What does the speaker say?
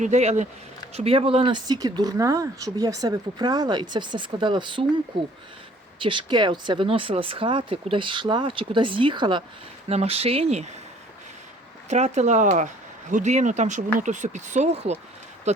Людей, але щоб я була настільки дурна, щоб я в себе попрала і це все складала в сумку, тяжке оце виносила з хати, кудись йшла чи кудись їхала на машині, тратила годину там, щоб воно то все підсохло.